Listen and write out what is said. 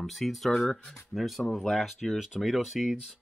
Seed starter. And there's some of last year's tomato seeds.